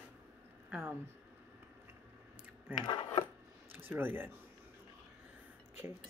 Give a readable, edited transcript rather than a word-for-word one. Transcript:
Yeah, it's really good. Okay.